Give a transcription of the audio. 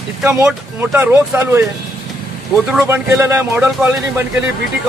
इतका मोठा रोग चालू आहे. कोथरूड बंद केलेला आहे, मॉडेल कॉलनी बंद केली, बीटी.